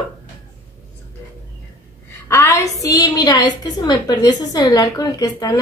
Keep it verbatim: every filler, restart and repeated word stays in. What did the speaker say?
Ay, sí, mira, es que se me perdió ese celular con el que están.